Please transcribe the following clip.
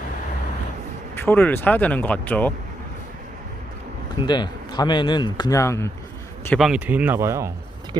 표를 사야 되는 것 같죠? 근데 밤에는 그냥 개방이 돼 있나 봐요. 티켓.